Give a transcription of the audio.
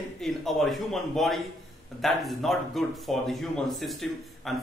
In our human body, that is not good for the human system and.